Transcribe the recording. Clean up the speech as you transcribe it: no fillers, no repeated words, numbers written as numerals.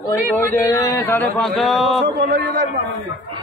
कोई कोई दे दे 550। बोलो जी।